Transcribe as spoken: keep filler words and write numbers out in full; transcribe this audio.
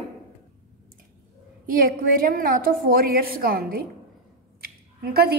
ఈ అక్వేరియం నాతో ఫోర్ ఇయర్స్గా ఉంది. ఇంకా.